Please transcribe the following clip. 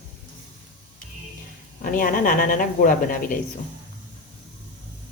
અને આના નાના નાના ગોળા બનાવી લઈશું.